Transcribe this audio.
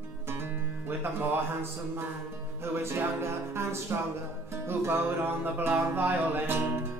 With a more handsome man who is younger and stronger, who bowed on the blonde violin.